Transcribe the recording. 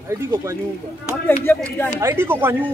ID iko kwa nyumba. Wapi ID yako, kijana? ID iko kwa nyumba.